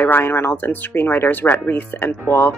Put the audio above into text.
Ryan Reynolds and screenwriters Rhett Reese and Paul